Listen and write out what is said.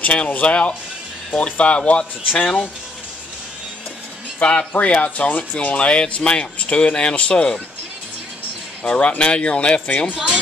Channels out, 45 watts a channel. 5 preouts on it if you want to add some amps to it and a sub. Right now you're on FM.